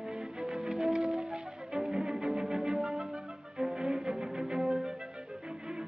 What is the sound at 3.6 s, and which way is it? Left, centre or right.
Cello, centre.